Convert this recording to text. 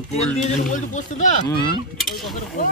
তেল দিয়ে যেটা বলছি কষতে না, ওই কথাটা।